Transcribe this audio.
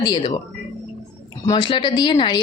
দিয়ে দেবো। মশলাটা দিয়ে নাড়িয়ে।